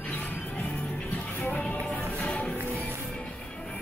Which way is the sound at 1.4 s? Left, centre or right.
Left.